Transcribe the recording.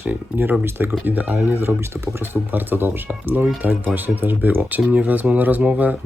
Nie robić tego idealnie, zrobić to po prostu bardzo dobrze. No i tak właśnie też było. Czy mnie wezmą na rozmowę?